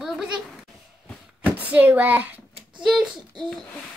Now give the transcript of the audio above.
So.